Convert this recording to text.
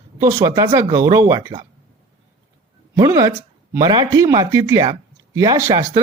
तो स्वतःचा गौरव वाटला. म्हणूनच मराठी मातीतल्या या शास्त्र.